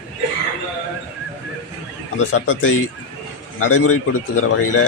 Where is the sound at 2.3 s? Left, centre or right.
Left.